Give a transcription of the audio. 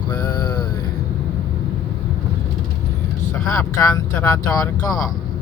เลย สภาพการจราจรก็